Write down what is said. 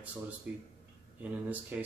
So to speak. And in this case,